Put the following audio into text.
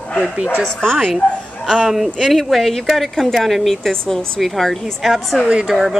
would be just fine. Anyway, you've got to come down and meet this little sweetheart. He's absolutely adorable.